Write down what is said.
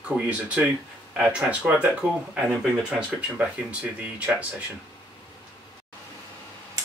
Call user 2, transcribe that call, and then bring the transcription back into the chat session.